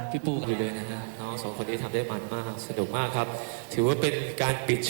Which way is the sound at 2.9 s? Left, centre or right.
Left.